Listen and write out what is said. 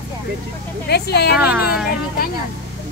¿Ves si allá viene el ermitaño?